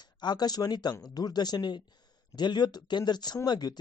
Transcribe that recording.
ཨ་ཀ་ཤ་ཝ་ནི་དང་དུར་དར་ཤན་ནི་འབྲེལ་ཡོད་ཀེན་དར་ཚང་མ་བརྒྱུད་དེ།